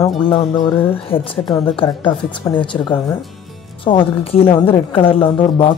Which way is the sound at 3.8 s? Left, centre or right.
Left.